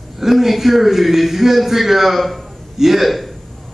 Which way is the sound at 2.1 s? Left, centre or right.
Centre.